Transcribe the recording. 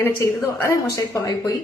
ചെയ്തത് വളരെ മോശമായി പോയി.